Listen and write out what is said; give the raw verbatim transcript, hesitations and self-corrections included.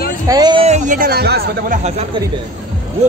ए, ये डला। क्लास मतलब बोला हजार करीब है। वो।